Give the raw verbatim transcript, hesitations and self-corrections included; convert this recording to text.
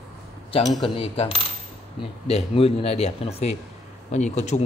Chẳng cần gì căng, để nguyên như này đẹp cho nó phê. Nó nhìn con chung.